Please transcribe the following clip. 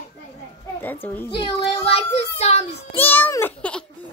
That's weird. Do it like the zombies do.